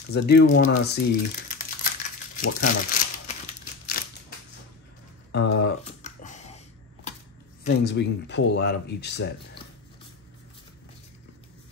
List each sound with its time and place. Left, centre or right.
0.1 s speech: left
2.4 s crumpling: left
4.0 s crushing: left
5.3 s a sound: left
7.6 s speech: left